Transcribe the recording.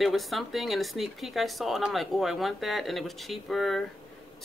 There was something in the sneak peek I saw and I'm like, oh, I want that, and it was cheaper.